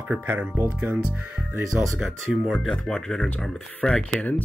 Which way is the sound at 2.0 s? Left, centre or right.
Centre.